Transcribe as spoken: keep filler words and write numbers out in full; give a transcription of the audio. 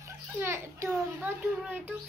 Nek domba dulu itu.